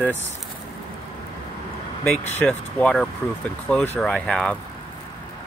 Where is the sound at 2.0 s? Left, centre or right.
Centre.